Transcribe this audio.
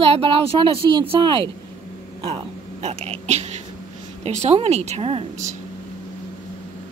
That, but I was trying to see inside. Oh, okay. There's so many turns.